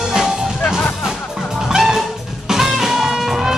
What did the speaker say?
(no speech)